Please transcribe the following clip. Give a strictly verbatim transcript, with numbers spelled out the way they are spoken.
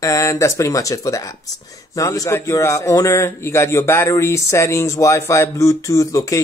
And that's pretty much it for the apps. Now let's go to your uh, owner. You got your battery settings, Wi-Fi, Bluetooth, location.